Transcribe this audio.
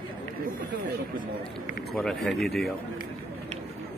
الكرة الحديدية.